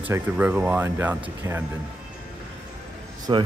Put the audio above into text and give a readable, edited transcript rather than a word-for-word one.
Take the Riverline down to Camden. So